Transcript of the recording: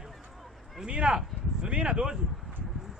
Elmina, Elmina, dođi.